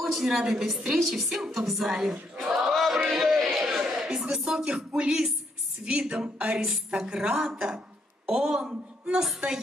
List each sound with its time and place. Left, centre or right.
0.0 s a woman's voice: centre
2.4 s battle cry: centre
3.1 s a sound: centre
3.5 s speech: centre
5.9 s music: centre
6.9 s a woman's voice: centre